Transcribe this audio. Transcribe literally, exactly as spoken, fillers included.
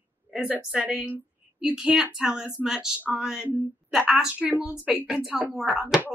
is upsetting. You can't tell as much on the ashtray molds, but you can tell more on the